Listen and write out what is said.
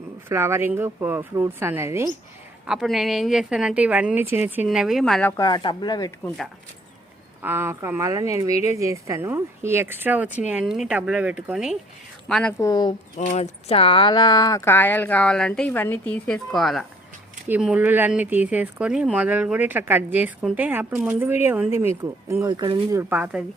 Flowering fruits అనేది. అప్పుడు నేను ఏం చేస్తానంటే ఇవన్నీ చిన్న చిన్నవి మళ్ళీ ఒక టబ్లో పెట్టుకుంటా. మళ్ళీ నేను వీడియో చేస్తాను. ఈ ఎక్స్ట్రా వచ్చినవి అన్నీ టబ్లో పెట్టుకొని మనకు చాలా కాయలు కావాలంటే ఇవన్నీ తీసేసుకోవాలి. ఈ ముళ్ళులన్నీ తీసేసుకొని మొదలు కూడా ఇట్లా కట్ చేసుకుంటే, అప్పుడు ముందు వీడియో ఉంది మీకు, ఇంకో ఇక్కడ ఉంది చూడు పాతది.